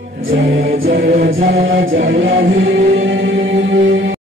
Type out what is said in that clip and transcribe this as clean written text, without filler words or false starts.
जय जय जय जय हे।